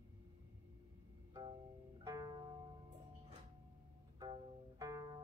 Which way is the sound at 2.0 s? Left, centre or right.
Centre.